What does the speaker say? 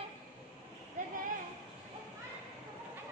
Bebe!